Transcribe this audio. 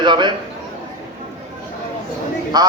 যাবে।